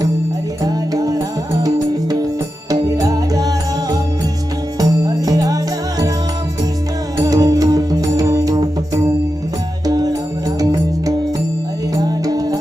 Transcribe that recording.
Hari Raja Ram Krishna Hari Raja Ram Krishna Hari Raja Ram Krishna Hari Hari Raja Ram Ram Krishna Hari Raja.